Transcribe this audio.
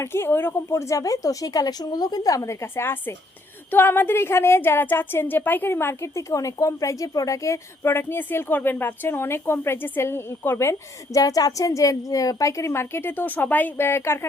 আর কি ওই রকম পড়ে যাবে। তো সেই কালেকশনগুলো কিন্তু আমাদের কাছে আছে। তো আমাদের এখানে যারা চাচ্ছেন যে পাইকারি মার্কেট থেকে অনেক কম প্রাইজে প্রোডাক্ট নিয়ে সেল করবেন, ভাবছেন অনেক কম প্রাইজে সেল করবেন, যারা চাচ্ছেন যে পাইকারি মার্কেটে তো সবাই কারখানা।